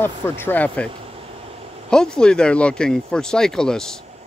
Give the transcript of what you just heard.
Left for traffic. Hopefully they're looking for cyclists.